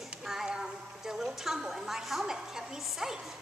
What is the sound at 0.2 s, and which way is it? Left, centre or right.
Child singing, centre.